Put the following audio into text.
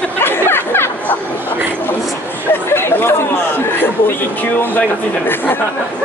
今のは手に吸音材がついてる。